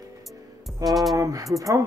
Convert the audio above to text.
We're probably